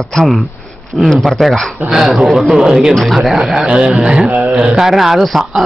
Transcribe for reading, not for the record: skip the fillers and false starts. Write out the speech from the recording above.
അർത്ഥം പ്രത്യേക. അതെ, കാരണം അത്.